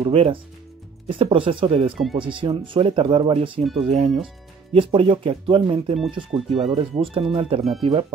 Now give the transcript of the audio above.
Turberas. Este proceso de descomposición suele tardar varios cientos de años y es por ello que actualmente muchos cultivadores buscan una alternativa.